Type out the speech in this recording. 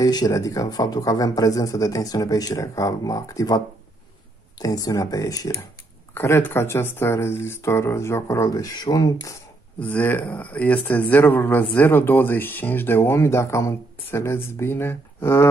Ieșire, adică faptul că avem prezență de tensiune pe ieșire, că am activat tensiunea pe ieșire. Cred că acest rezistor joacă rol de shunt. Este 0,025 de ohmi, dacă am înțeles bine.